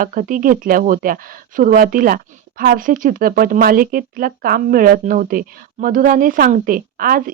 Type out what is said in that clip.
मुलाखती घेतल्या होत्या. सुरुवातीला फारसे चित्रपट, मालिकेत तिला काम मिळत नव्हते. मधुराणी सांगते, आज.